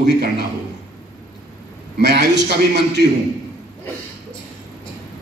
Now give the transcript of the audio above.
भी करना होगा। मैं आयुष का भी मंत्री हूं।